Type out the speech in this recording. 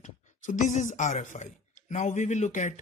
So this is RFI. Now we will look at